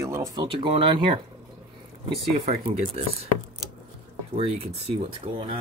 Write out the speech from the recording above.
A little filter going on here. Let me see if I can get this to where you can see what's going on.